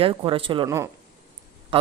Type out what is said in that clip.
குறை சொல்லணும்.